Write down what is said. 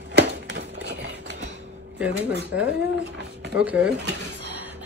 Yeah, I think like that, yeah. Okay.